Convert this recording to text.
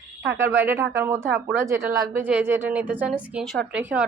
ঢাকার বাইরে, ঢাকার মধ্যে আপুরা যেটা লাগবে, যে যেটা নিতে চান স্ক্রিনশট রেখে।